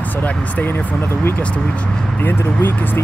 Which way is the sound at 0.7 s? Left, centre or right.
Left.